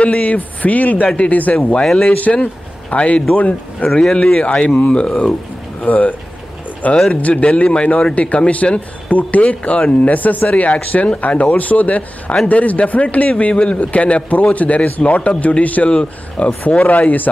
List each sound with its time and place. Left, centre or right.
0.0 s a man's voice: left
4.0 s a man's voice: centre
5.8 s a man's voice: left